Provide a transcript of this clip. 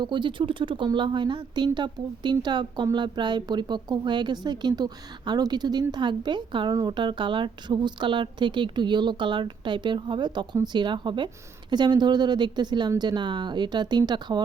ওই যে ছোটো ছোটো কমলা হয় না, তিনটা কমলা প্রায় পরিপক্ক হয়ে গেছে, কিন্তু আরও কিছুদিন থাকবে, কারণ ওটার কালার সবুজ কালার থেকে একটু ইয়েলো কালার টাইপের হবে, তখন সিরা হবে। এই যে আমি ধরে ধরে দেখতেছিলাম যে না, এটা তিনটা খাওয়ার।